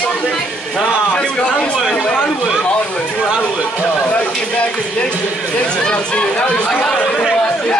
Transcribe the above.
Nah, he was Hollywood. He was Hollywood. Hollywood. He was Hollywood. I came back as gangster. Gangster.